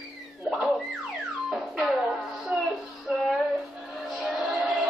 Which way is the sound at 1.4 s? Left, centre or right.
Centre.